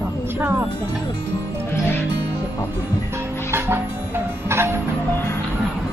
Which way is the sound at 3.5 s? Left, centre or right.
Right.